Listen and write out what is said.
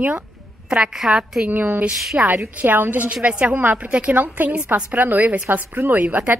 Pra cá tem um vestiário, que é onde a gente vai se arrumar, porque aqui não tem espaço pra noiva, espaço pro noivo. Até